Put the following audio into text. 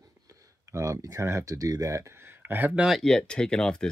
You kind of have to do that. I have not yet taken off this.